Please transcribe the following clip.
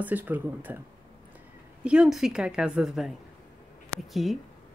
Vocês perguntam, e onde fica a casa de banho? Aqui.